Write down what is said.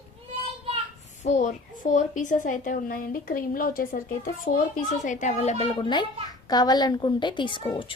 Four pieces అయితే ఉన్నాయండి. క్రీమ్లో వచ్చేసరికి అయితే ఫోర్ పీసెస్ అయితే అవైలబుల్గా ఉన్నాయి. కావాలనుకుంటే తీసుకోవచ్చు.